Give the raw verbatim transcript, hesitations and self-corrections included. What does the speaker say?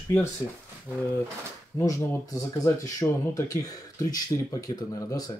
Перси. Э, нужно вот заказать еще, ну, таких три-четыре пакета, наверное, да, Сань?